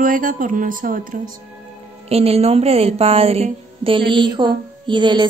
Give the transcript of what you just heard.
Ruega por nosotros. En el nombre del Padre, del Hijo y del